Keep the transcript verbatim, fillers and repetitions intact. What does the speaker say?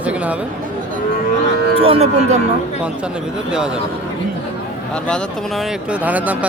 কিনা হবে? চুয়ান্ন পঞ্চান্ন। পঞ্চান্নের ভিতর দেওয়া যাবে। আর বাজার তো মনে হয় একটু ধানের দাম।